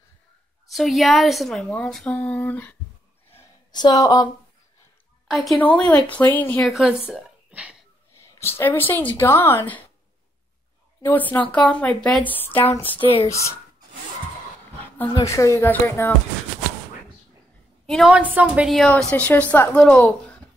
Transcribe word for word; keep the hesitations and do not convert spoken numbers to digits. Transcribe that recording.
So yeah, this is my mom's phone. So, um, I can only like play in here 'cause everything's gone. No, it's not gone. My bed's downstairs. I'm gonna show you guys right now. You know, in some videos, it's just that little